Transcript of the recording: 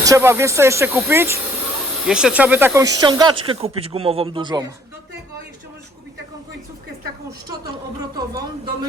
Trzeba, wiesz co jeszcze kupić? Jeszcze trzeba by taką ściągaczkę kupić gumową dużą. Do tego jeszcze możesz kupić taką końcówkę z taką szczotą obrotową do.